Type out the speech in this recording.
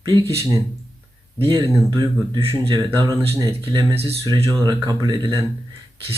Bir kişinin diğerinin duygu, düşünce ve davranışını etkilemesi süreci olarak kabul edilen.